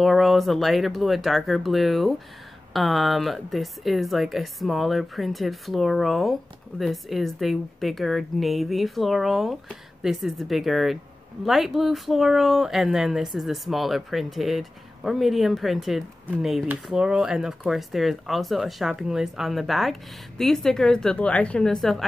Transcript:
Florals, a lighter blue, a darker blue. This is like a smaller printed floral. This is the bigger navy floral. This is the bigger light blue floral, and then this is the smaller printed or medium printed navy floral. And of course there is also a shopping list on the back. These stickers, the little ice cream and stuff,